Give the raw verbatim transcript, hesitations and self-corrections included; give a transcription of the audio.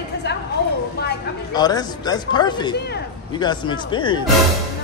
Because I'm old. Like, I mean, Oh, that's that's perfect. You got some experience.